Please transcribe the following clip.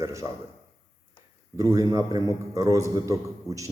Держави. Другий напрямок – розвиток учнів.